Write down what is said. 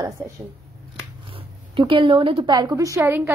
Session, क्योंकि इन लोगों ने दोपहर को भी शेयरिंग।